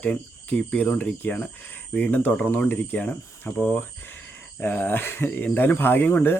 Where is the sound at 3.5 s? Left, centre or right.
Left.